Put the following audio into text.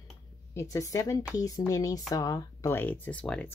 It's a 7-piece mini saw blades is what it's